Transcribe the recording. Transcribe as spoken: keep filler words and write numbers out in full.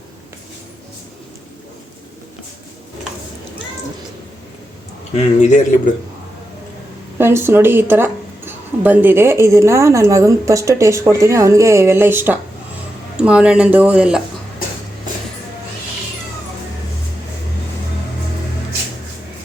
ಹ್ಞೂ, ಇದೇ ಇರಲಿ ಬಿಡು. ಫ್ರೆಂಡ್ಸ್ ನೋಡಿ, ಈ ಥರ ಬಂದಿದೆ. ಇದನ್ನು ನನ್ನ ಮಗನಿಗೆ ಫಸ್ಟ್ ಟೇಸ್ಟ್ ಕೊಡ್ತೀನಿ. ಅವನಿಗೆ ಇವೆಲ್ಲ ಇಷ್ಟ, ಮಾವಿನ ಹಣ್ಣಿಂದು ಅದೆಲ್ಲ.